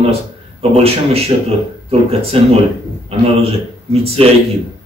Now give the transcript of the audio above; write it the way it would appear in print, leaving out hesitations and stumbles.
У нас по большому счету только C0, она даже не C1.